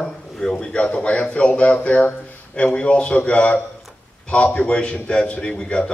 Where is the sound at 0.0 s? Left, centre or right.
Centre.